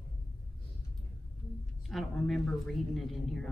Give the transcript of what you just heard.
I don't remember reading it in here.